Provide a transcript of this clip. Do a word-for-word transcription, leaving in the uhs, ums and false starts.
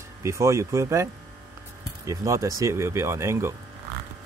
before you put it back. If not, the seat will be on angle.